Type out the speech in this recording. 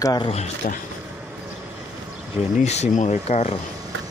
Carros está llenísimo de carros.